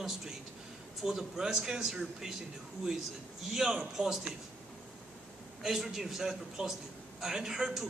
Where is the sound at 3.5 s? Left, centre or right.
Centre.